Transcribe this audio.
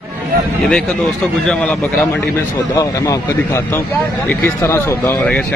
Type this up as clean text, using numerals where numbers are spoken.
ये देखो दोस्तों, गुजरांवाला बकरा मंडी में सौदा हो रहा है। मैं आपको दिखाता हूँ ये किस तरह सौदा हो रहा है।